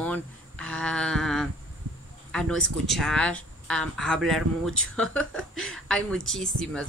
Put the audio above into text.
A no escuchar, a hablar mucho. Hay muchísimas,